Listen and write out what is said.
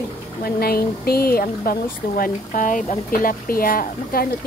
190. Ang bangus 215. Ang tilapia, magkano?